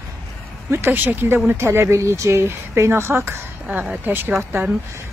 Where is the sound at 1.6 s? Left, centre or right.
Right.